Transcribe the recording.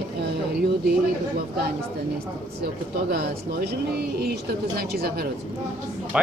Ljudi idu u Afganistan. Jeste se oko toga složili i što to znači za Hrvatsku? Pa.